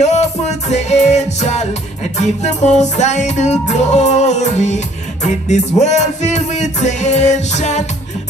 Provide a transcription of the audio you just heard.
Your potential and give the Most High the glory. In this world filled with tension.